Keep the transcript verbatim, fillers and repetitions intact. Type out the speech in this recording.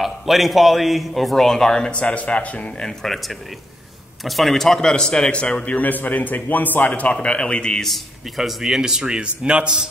Lighting quality, overall environment satisfaction, and productivity. It's funny, we talk about aesthetics. I would be remiss if I didn't take one slide to talk about L E Ds, because the industry is nuts.